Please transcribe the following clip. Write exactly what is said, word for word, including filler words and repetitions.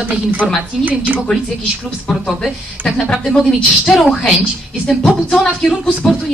Żadnych informacji, nie wiem, gdzie w okolicy jakiś klub sportowy. Tak naprawdę mogę mieć szczerą chęć, jestem pobudzona w kierunku sportu.